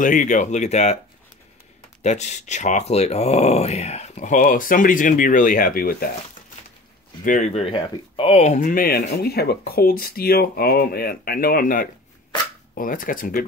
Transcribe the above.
There you go. Look at that. That's chocolate. Oh, yeah. Oh, somebody's going to be really happy with that. Very, very happy. Oh, man. And we have a Cold Steel. Oh, man. I know I'm not... Oh, that's got some good